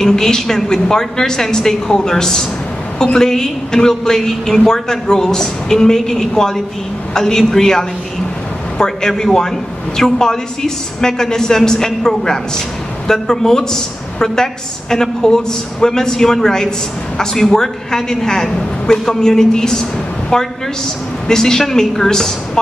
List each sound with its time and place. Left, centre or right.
0.0 s a woman's voice: centre